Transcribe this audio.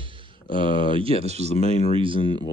Yeah, this was the main reason.